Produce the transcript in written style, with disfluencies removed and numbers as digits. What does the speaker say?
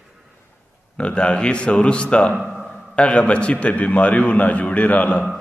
نو د هغې څه وروسته هغه بچي ته بیماري او ناجوړي راله.